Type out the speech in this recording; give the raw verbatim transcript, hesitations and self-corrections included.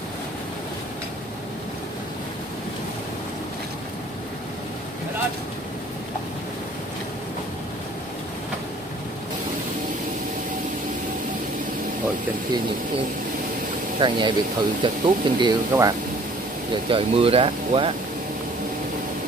Rồi trên kia những cái căn nhà biệt thự chật tuốt trên kia các bạn. Giờ trời mưa đá quá.